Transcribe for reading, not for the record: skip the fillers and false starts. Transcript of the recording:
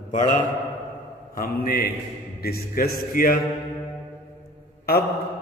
पढ़ा, हमने डिस्कस किया। अब।